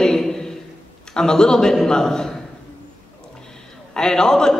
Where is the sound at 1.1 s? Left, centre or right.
Centre.